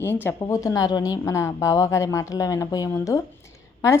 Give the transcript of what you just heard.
ఏం చెప్పబోతున్నారు అని మన బాబాగారి మాటల్లో వినబోయే ముందు మన